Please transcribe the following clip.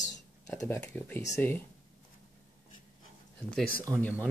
At the back of your PC, and this on your monitor.